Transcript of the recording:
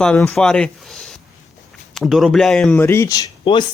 Ставимо фари, доробляємо річ. Ось.